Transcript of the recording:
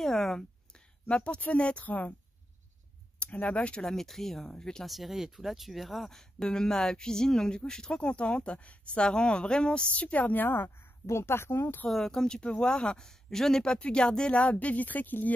Ma porte-fenêtre là-bas, je te la mettrai, je vais te l'insérer et tout là, tu verras de ma cuisine. Donc du coup, je suis trop contente. Ça rend vraiment super bien. Bon, par contre, comme tu peux voir, je n'ai pas pu garder la baie vitrée qu'il y